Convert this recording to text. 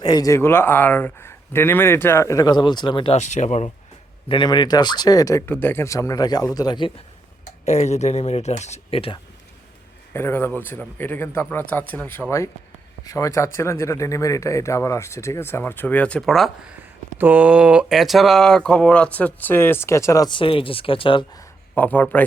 এই যেগুলো। আর ডেনিমের এটা কথা বলছিলাম, এটা আসছে আবারও, ডেনিমের এটা আসছে। এটা একটু দেখেন, সামনে রাখি, আলোতে রাখি। এই যে ডেনিমের এটা আসছে, এটার কথা বলছিলাম। এটা কিন্তু আপনারা চাচ্ছিলেন, সবাই সবাই চাচ্ছিলেন যেটা ডেনিমের, এটা আবার আসছে, ঠিক আছে। আমার ছবি আছে পড়া। তো এছাড়া খবর আছে হচ্ছে স্কেচার আছে, এই যে স্কেচার অফার price.